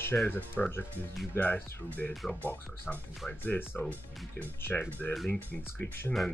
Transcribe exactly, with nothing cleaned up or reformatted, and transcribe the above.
Share that project with you guys through the Dropbox or something like this, so you can check the link in description and.